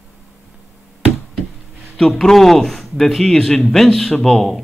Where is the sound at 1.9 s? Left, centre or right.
Centre.